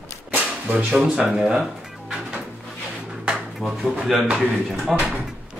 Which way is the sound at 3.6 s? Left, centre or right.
Centre.